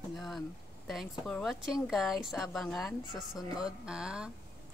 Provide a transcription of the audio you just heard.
Yan. Thanks for watching, guys. Abangan susunod na.